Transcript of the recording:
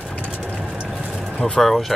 Hoe ver was